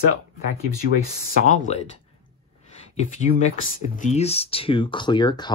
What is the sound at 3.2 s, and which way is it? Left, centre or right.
Speech, left.